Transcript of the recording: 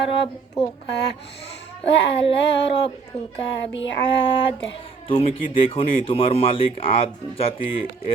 ربك بعاد। তুমি কি দেখোনি তোমার মালিক আদ জাতি।